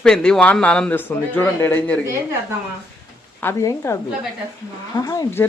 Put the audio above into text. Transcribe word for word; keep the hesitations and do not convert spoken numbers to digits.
అయిపోయింది, వాడిని ఆనందిస్తుంది. చూడండి ఈడ ఏం జరిగింది. ఏం చేద్దామా? అది ఏం కాదు. పెట్టేస్తున్నా. ఆహా, ఇది.